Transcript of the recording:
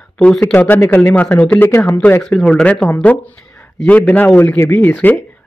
तो उससे क्या होता है, निकलने में आसानी होती है। लेकिन हम तो एक्सपीरियंस होल्डर है, तो हम तो ये बिना ऑयल के भी इसे